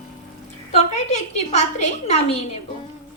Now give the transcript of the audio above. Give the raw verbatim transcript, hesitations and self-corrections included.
তরকারিটি একটি পাত্রে নামিয়ে নেব।